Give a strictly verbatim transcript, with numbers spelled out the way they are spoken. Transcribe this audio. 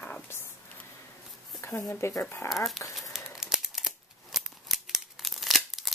Tabs that come in the bigger pack.